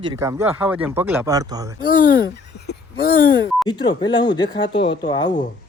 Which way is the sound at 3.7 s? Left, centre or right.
Centre.